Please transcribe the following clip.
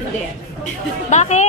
Hindi. Bakit?